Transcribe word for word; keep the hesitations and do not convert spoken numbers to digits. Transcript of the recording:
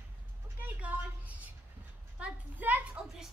Okay, guys, but that's all this.